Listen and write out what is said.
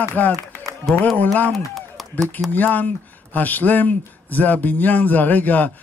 ביחד, בורא עולם בקניין השלם, זה הבניין, זה הרגע.